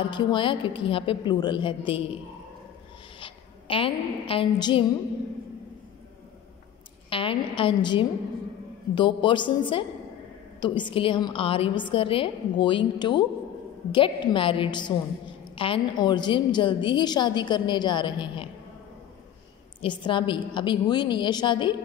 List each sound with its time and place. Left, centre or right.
0.1 s a woman's voice: centre
3.2 s a woman's voice: centre
7.1 s a woman's voice: centre
19.8 s a woman's voice: centre